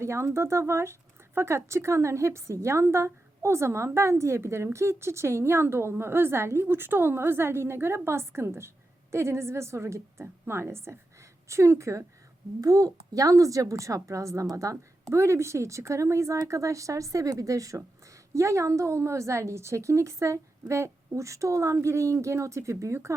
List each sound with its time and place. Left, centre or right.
0.0 s a woman's voice: right
12.6 s a woman's voice: right